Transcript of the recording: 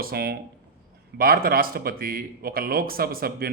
కోసం భారత రాష్ట్రపతి ఒక లోక్సభ సభ్యుని.